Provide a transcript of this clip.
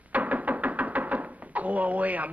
Go away, I'm